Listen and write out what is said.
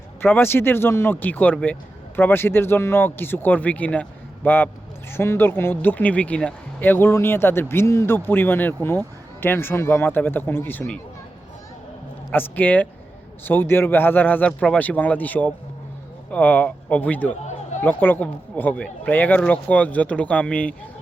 প্রবাসীদের জন্য কি করবে, প্রবাসীদের জন্য কিছু করবে কি না বা সুন্দর কোনো উদ্যোগ নেবে কি না, এগুলো নিয়ে তাদের বিন্দু পরিমাণের কোনো টেনশন বা মাথা ব্যথা কোনো কিছু নেই। আজকে সৌদি আরবে হাজার হাজার প্রবাসী বাংলাদেশি অবৈধ, লক্ষ লক্ষ হবে, প্রায় 11 লক্ষ যতটুকু আমি।